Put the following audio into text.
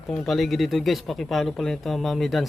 Itong paligid dito guys, pakipalo pala ito Mami Dance.